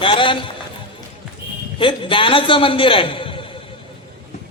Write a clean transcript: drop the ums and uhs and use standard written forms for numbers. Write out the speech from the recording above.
कारण हे ज्ञानाचं मंदिर आहे.